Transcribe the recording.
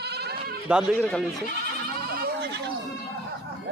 दांत देख रहे खाली से।